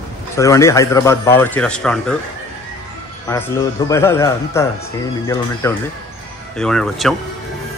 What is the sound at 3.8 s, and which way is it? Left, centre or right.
A man's voice, centre.